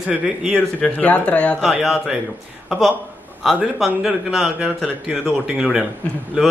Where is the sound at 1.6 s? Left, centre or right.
Centre.